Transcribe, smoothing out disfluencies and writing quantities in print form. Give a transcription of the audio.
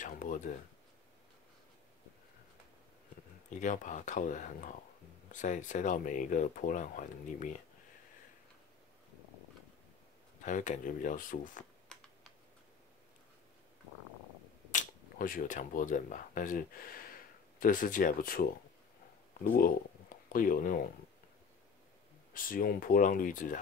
强迫症，一定要把它靠得很好，塞到每一个波浪环里面，才会感觉比较舒服。或许有强迫症吧，但是这个设计还不错。如果会有那种使用波浪滤纸。